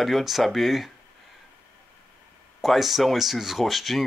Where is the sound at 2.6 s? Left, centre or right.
Centre.